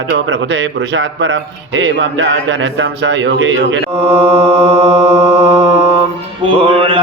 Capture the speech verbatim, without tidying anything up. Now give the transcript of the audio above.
प्रकृते पुरुषात् परम् एवं जातनतं स योगी योगिन. पूर्ण.